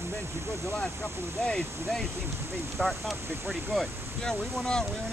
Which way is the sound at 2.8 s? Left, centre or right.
Centre.